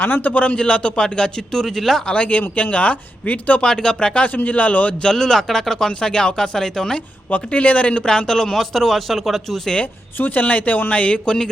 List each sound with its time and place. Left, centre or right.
0.0 s a man's voice: left
0.3 s a man's voice: left
1.0 s speech: left
1.6 s speech: centre
2.1 s speech: left
3.6 s speech: left
4.3 s a man's voice: left
5.0 s speech: centre
5.9 s speech: left
7.3 s speech: left
8.0 s speech: left
8.5 s speech: centre
9.8 s speech: left
10.4 s a man's voice: left